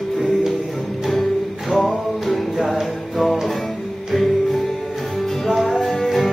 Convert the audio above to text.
เปลี่ยน ของบางอย่างก็เปลี่ยนไป